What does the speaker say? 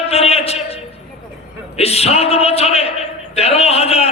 পেরিয়েছে। এই 7 বছরে 13,000।